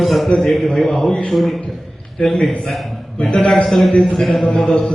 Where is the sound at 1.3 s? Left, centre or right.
Centre.